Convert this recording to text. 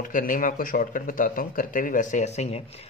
करने में आपको शॉर्टकट बताता हूँ, करते भी वैसे ऐसे ही हैं।